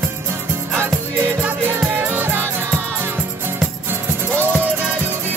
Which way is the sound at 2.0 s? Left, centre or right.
Right.